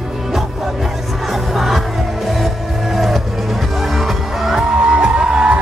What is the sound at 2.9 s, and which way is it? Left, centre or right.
Music, centre.